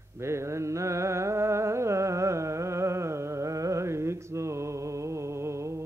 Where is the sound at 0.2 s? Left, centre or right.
Right.